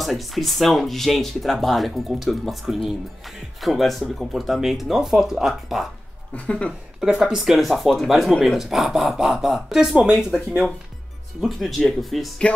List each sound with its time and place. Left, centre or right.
0.0 s speech: centre
6.3 s speech: centre
7.0 s speech: centre
11.4 s speech: centre